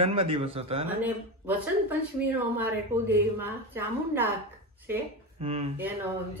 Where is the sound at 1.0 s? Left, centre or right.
Centre.